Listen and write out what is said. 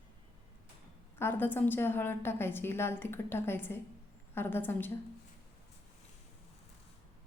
अर्धा चमचा हळद टाकायची, लाल तिखट टाकायचे अर्धा चमचा.